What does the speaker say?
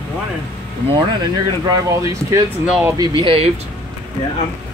Morning. Good morning, and you're going to drive all these kids and they'll all be behaved. Yeah, I'm.